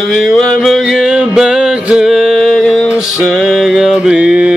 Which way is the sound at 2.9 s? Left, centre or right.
Centre.